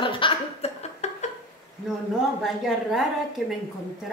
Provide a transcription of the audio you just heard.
garganta. No, no, vaya rara que me encontraba.